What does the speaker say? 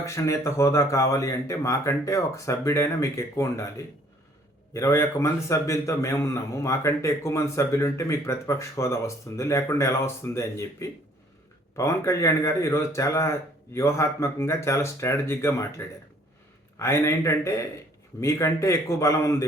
ప్రతిపక్ష నేత హోదా కావాలి అంటే మాకంటే ఒక సభ్యుడైనా మీకు ఎక్కువ ఉండాలి. 21 మంది సభ్యులతో మేమున్నాము, మాకంటే ఎక్కువ మంది సభ్యులు ఉంటే మీకు ప్రతిపక్ష హోదా వస్తుంది, లేకుండా ఎలా వస్తుంది అని చెప్పి పవన్ కళ్యాణ్ గారు ఈరోజు చాలా వ్యూహాత్మకంగా, చాలా స్ట్రాటజిక్గా మాట్లాడారు. ఆయన ఏంటంటే మీకంటే ఎక్కువ బలం ఉంది.